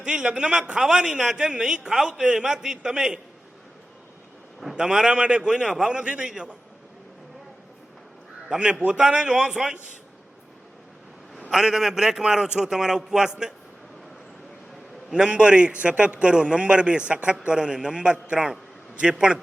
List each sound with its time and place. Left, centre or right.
0.0 s a man's voice: centre
4.6 s a man's voice: centre
8.4 s a man's voice: centre
11.5 s a man's voice: centre
15.1 s a man's voice: centre
18.3 s a man's voice: centre